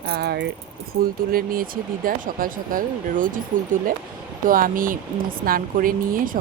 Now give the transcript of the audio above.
আর ফুল তুলে নিয়েছে দিদা সকাল সকাল, রোজই ফুল তুলে। তো আমি স্নান করে নিয়ে।